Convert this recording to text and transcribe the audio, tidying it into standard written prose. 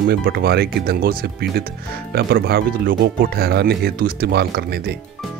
में बंटवारे के दंगों से पीड़ित व प्रभावित लोगों को ठहराने हेतु इस्तेमाल करने दें।